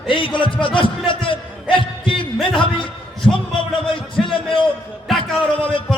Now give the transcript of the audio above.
এই গলাচিপা 10 মিনাতে একটি মেধাবী সম্ভাবনাময় ছেলে মেয়েও টাকার অভাবে।